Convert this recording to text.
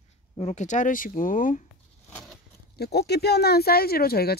이렇게 자르시고 꽂기 편한 사이즈로 저희가.